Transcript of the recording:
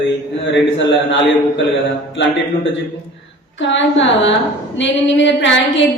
రెండు సార్లు నాలుగే బుక్కలు కదా, అట్లా అంటే ఎట్లుంటుంది చెప్పు. కాదు బావా, నేను నీ మీద ప్రాంక్.